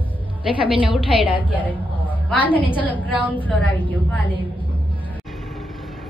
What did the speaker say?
રેખાબેનને ઉઠાડ્યા અત્યારે. વાંધો નહીં, ચલો, ગ્રાઉન્ડ ફ્લોર આવી ગયો. મહાદેવ.